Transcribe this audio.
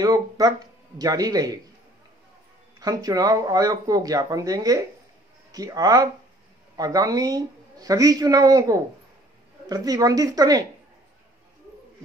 आयोग तक जारी रहेगी। हम चुनाव आयोग को ज्ञापन देंगे कि आप आगामी सभी चुनावों को प्रतिबंधित करें।